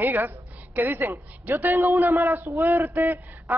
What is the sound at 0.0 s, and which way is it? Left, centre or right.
A woman's voice, right.